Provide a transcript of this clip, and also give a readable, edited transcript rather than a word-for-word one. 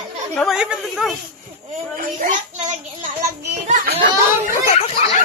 Nama ipit dito. Lagi na lagi.